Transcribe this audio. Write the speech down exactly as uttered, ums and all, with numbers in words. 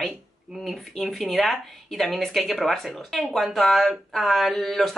Hay infinidad y también es que hay que probárselos. En cuanto a, a los